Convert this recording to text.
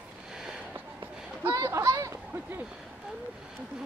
こっち。